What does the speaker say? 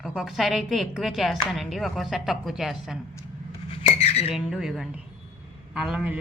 ఒక్కొక్కసారి అయితే ఎక్కువే చేస్తానండి, ఒక్కొక్కసారి తక్కువ చేస్తాను. ఈ రెండు ఇవ్వండి అల్లం వెల్లుల్లి.